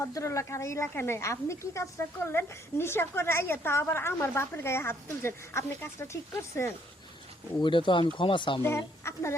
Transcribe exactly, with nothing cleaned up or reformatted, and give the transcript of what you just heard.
ভদ্রলোক আর এলাকা নাই, আপনি কি কাজটা করলেন? নেশা করে আইয়া তা আবার আমার বাপের গায়ে হাত তুলছেন, আপনি কাজটা ঠিক করছেন? ওইটা তো আমি ক্ষমা চাম। দেখেন আপনার।